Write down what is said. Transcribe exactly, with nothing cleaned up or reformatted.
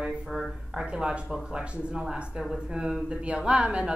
For archaeological collections in Alaska, with whom the B L M and